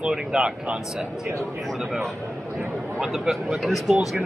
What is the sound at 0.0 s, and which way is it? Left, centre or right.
Speech, centre.